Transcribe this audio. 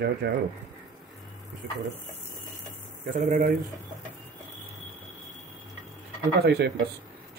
जाओ जाओ। इसे थोड़ा कैसा लग रहा है गाइस? हल्का सा इसे बस।